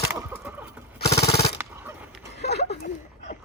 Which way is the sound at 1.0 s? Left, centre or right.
Left.